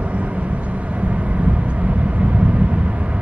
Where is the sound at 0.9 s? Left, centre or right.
Right.